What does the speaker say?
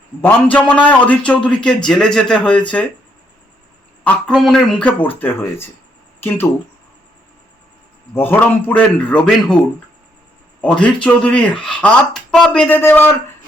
বাম জমানায় অধীর চৌধুরীকে জেলে যেতে হয়েছে, আক্রমণের মুখে পড়তে হয়েছে, কিন্তু বহরমপুরের রবিনহুড অধীর চৌধুরীর হাত পা বেঁধে দেওয়ার